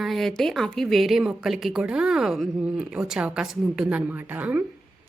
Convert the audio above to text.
అయితే అవి వేరే మొక్కలకి కూడా వచ్చే అవకాశం ఉంటుందన్నమాట.